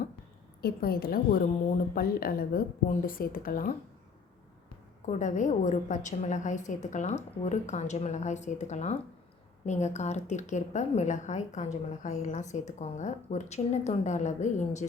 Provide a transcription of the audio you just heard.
இப்போ இதில் ஒரு 3 பல் அளவு பூண்டு சேர்த்துக்கலாம். கூடவே ஒரு பச்சை மிளகாய் சேர்த்துக்கலாம், ஒரு காஞ்ச மிளகாய் சேர்த்துக்கலாம். நீங்கள் காரத்திற்கேற்ப மிளகாய், காஞ்ச மிளகாய் எல்லாம் சேர்த்துக்கோங்க. ஒரு சின்ன துண்டு அளவு இஞ்சி.